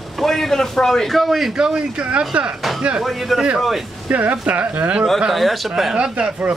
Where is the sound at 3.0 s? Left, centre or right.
Centre.